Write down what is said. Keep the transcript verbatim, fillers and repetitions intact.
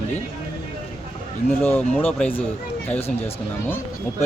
ఇందులో మూడో ప్రైజు కైవసం చేసుకున్నాము. ముప్పై.